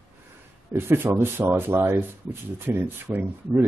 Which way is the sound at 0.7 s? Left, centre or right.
Right.